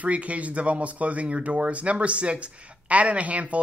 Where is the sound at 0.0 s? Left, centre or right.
Right.